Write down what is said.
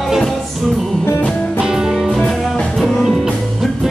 Soon. And I'm through.